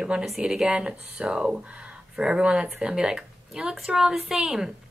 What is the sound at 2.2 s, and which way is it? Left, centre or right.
A woman's voice, centre.